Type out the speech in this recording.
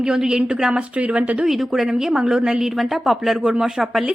ಒಂದು 8 ಗ್ರಾಮ್ ಅಷ್ಟು ಇರುವಂತದ್ದು. ಇದು ಕೂಡ ನಮಗೆ ಮಂಗಳೂರಿನಲ್ಲಿ ಇರುವಂತಹ popular gold mall shop ಅಲ್ಲಿ.